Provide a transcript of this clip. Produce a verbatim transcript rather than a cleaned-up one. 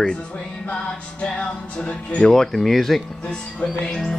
You like the music?